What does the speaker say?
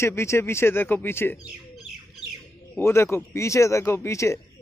पीछे पीछे देखो, पीछे वो देखो, पीछे देखो, पीछे।